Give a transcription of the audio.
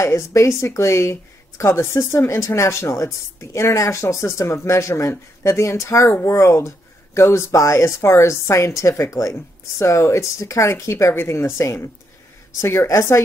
Is basically, it's called the Système International. It's the international system of measurement that the entire world goes by as far as scientifically. So it's to kind of keep everything the same. So your SI